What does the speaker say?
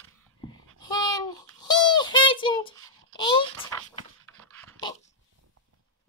And he hasn't ate.